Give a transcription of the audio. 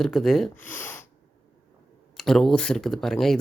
இருக்குது. ரோஸ் இருக்குது பாருங்கள். இது.